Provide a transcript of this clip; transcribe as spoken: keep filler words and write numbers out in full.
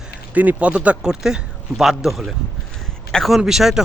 তিনি পদত্যাগ করতে বাধ্য হলেন। এখন বিষয়টা।